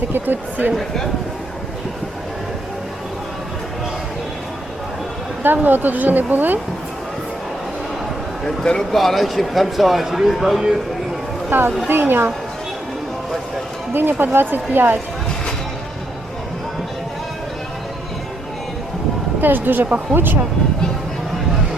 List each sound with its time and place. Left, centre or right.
0.1 s speech: right
5.4 s speech: right
8.4 s a man's voice: centre
8.9 s a man's voice: centre
11.5 s speech: right
13.9 s speech: right
19.4 s speech: right